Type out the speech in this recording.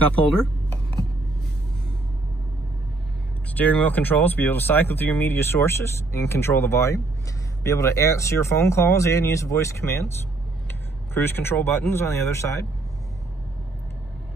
Cup holder. Steering wheel controls, be able to cycle through your media sources and control the volume. Be able to answer your phone calls and use voice commands. Cruise control buttons on the other side.